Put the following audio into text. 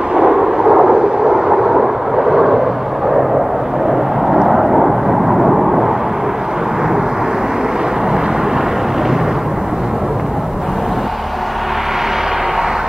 (no speech)